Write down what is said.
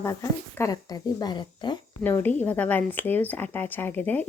ಆವಾಗ ಕರೆಕ್ಟಾಗಿ ಬರುತ್ತೆ. ನೋಡಿ, ಇವಾಗ ಒಂದು ಸ್ಲೀವ್ಸ್ ಅಟ್ಯಾಚ್ ಆಗಿದೆ.